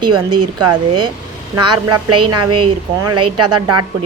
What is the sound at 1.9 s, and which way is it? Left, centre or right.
A woman's voice, right.